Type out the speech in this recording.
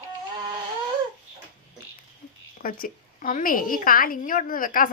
Kochi mummy ഈ കാൽ ഇങ്ങോട്ടൊന്ന് വെക്കാൻ.